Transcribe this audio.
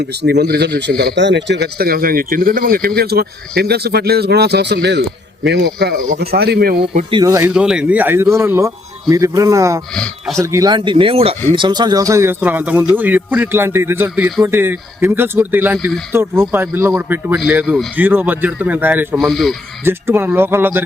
అనిపిస్తుంది. ఈ మందు రిజల్ట్ చూసిన తర్వాత నెక్స్ట్ ఇయర్ ఖచ్చితంగా వ్యవసాయం చేయొచ్చు. ఎందుకంటే మనకి కెమికల్స్ ఫర్టిలైజర్స్ కొనాల్సిన అవసరం లేదు. మేము ఒకసారి మేము కొట్టి ఈరోజు 5 రోజులు అయింది. 5 రోజుల్లో మీరు ఎప్పుడైనా అసలు ఇలాంటి, నేను కూడా ఇన్ని సంవత్సరాలు వ్యవసాయం చేస్తున్నాం, అంతకుముందు ఎప్పుడు ఇట్లాంటి రిజల్ట్, ఎటువంటి కెమికల్స్ కొడితే ఇలాంటి వితౌట్ రూపాయి బిల్ల కూడా పెట్టుబడి లేదు. జీరో బడ్జెట్తో మేము తయారు చేసిన మందు, జస్ట్ మన లోకల్లో.